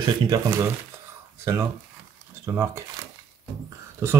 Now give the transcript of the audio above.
J'achète une paire comme ça, celle-là, cette marque. De toute façon,